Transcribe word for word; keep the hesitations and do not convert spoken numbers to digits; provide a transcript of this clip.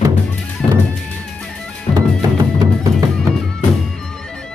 (no speech)